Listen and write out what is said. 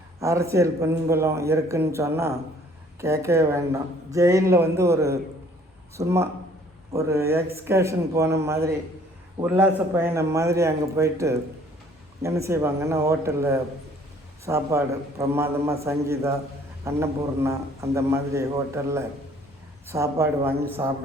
அரசியல் பின்புலம் இருக்குன்னு சொன்னால் கேட்கவே வேண்டாம். ஜெயிலில் வந்து ஒரு சும்மா ஒரு எக்ஸ்கர்ஷன் போன மாதிரி, உல்லாச பயணம் மாதிரி அங்கே போயிட்டு என்ன செய்வாங்கன்னா, ஹோட்டலில் சாப்பாடு பிரமாதமாக சங்கீதா, அன்னபூர்ணா அந்த மாதிரி ஹோட்டலில் சாப்பாடு வாங்கி சாப்பிடுவாங்க.